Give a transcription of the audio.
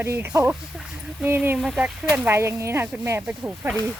ดีเขา นี่มันจะเคลื่อนไหวอย่างนี้นะคุณแม่ไปถูกพอดี